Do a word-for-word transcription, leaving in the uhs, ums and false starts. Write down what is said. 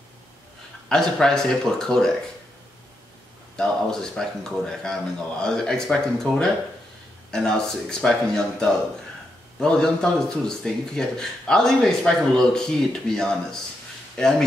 I'm surprised they put Kodak. I was expecting Kodak. I ain't gonna lie. I was expecting Kodak, and I was expecting Young Thug. Well, Young Thug is too distinct. You could get, I was even expecting Lil Keed, to be honest. I mean.